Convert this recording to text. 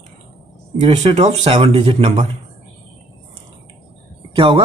Greatest of 7 digit number क्या होगा?